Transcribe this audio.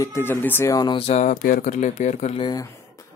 देखते जल्दी से ऑन हो जा, पेयर कर ले, पेयर कर ले।